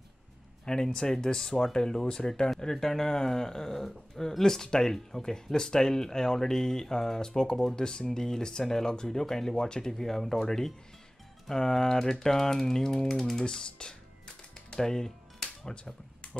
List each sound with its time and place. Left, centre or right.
0.7 s speech: left
2.6 s speech: centre
9.9 s speech: centre
13.5 s music: left
15.7 s speech: left